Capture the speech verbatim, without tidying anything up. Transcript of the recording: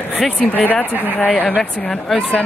Richting Breda te gaan rijden en weg te gaan uit Venlo.